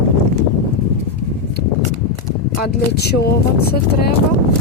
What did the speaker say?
А для чого це треба?